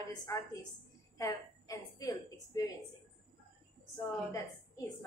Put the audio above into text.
Artists have and still experiencing. So that is